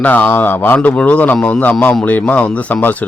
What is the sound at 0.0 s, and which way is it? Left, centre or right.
Speech, left.